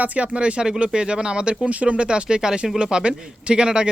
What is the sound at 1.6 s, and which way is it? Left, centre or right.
A man's voice, right.